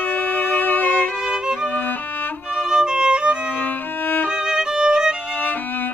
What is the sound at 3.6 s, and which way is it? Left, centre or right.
Music, left.